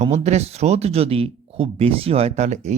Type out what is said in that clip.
সমুদ্রের স্রোত যদি খুব বেশি হয় তাহলে এই